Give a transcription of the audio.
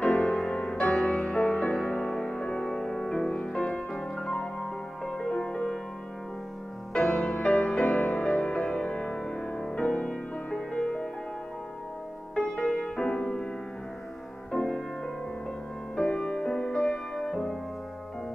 (no speech)